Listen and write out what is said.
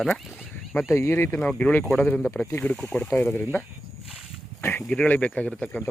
ಮತ್ತು ಈ ರೀತಿ ನಾವು ಗಿಡಗಳಿಗೆ ಕೊಡೋದ್ರಿಂದ, ಪ್ರತಿ ಗಿಡಕ್ಕೂ ಕೊಡ್ತಾ ಇರೋದ್ರಿಂದ ಗಿಡಗಳಿಗೆ ಬೇಕಾಗಿರ್ತಕ್ಕಂಥ.